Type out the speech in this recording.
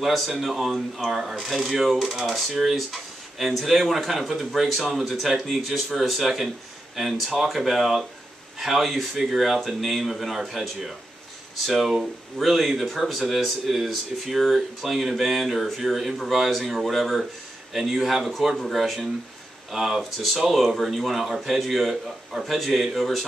Lesson on our arpeggio series, and today I want to kind of put the brakes on with the technique just for a second and talk about how you figure out the name of an arpeggio. So really the purpose of this is if you're playing in a band or if you're improvising or whatever and you have a chord progression to solo over and you want to arpeggiate over